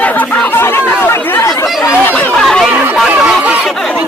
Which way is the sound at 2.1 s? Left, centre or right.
Left.